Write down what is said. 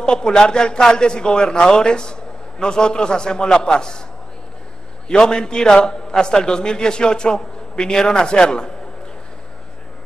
Popular de Alcaldes y Gobernadores, nosotros hacemos la paz. Yo mentira, hasta el 2018 vinieron a hacerla.